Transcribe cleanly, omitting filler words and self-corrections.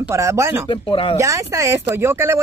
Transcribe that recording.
Temporada. Bueno, temporada. Ya está esto. Yo qué le voy